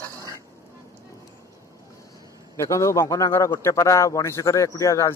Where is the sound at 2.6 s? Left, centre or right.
Left.